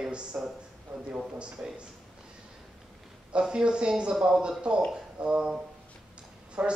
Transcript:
At the open space. A few things about the talk. First